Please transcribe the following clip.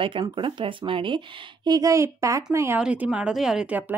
Icon ಕೂಡ press ಮಾಡಿ. ಈಗ ಈ ಪ್ಯಾಕ್ನ ಯಾವ ರೀತಿ ಮಾಡೋದು, ಯಾವ ರೀತಿ ಅಪ್ಲೈ